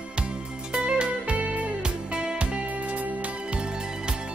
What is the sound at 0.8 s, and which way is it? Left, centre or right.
Music, right.